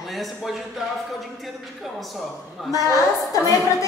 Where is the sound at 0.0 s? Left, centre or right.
Centre.